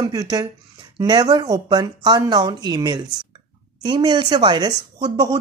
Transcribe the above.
Computer. Never open unknown emails. Email से virus खुद ब खुद।